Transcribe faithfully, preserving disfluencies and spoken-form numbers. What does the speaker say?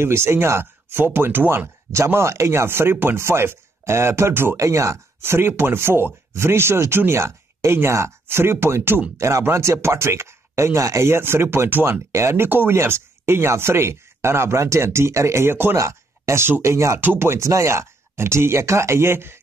Davis enya four point one, Jamal enya three point five, uh, Pedro enya three point four, Vinicius Junior enya three point two, ɛna aberanteɛ Patrick enya ɛyɛ three point one, uh, Nico Williams enya three, ɛna aberanteɛ nti ɛde ɛyɛ Kona ɛso enya two point nine a nti yɛka ɛyɛ.